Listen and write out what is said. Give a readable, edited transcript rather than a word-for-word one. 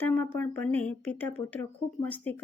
પણ બંને પિતા પુત્ર ખૂબ મસ્તી.